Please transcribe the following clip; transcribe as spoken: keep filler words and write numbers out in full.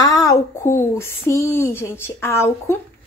Álcool, sim, gente, álcool.